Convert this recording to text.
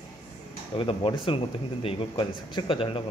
여기다 머리 쓰는 것도 힘든데 이걸까지 색칠까지 하려고.